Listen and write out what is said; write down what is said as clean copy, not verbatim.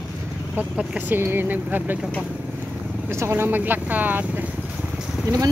Potpot kasi nag-vlog ako. Gusto ko lang maglakad. Hindi naman.